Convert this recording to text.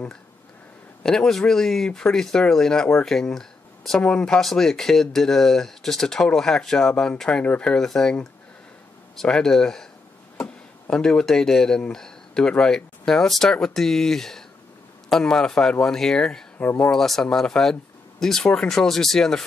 And it was really pretty thoroughly not working. Someone, possibly a kid, did just a total hack job on trying to repair the thing. So I had to undo what they did and do it right. Now let's start with the unmodified one here, or more or less unmodified. These four controls you see on the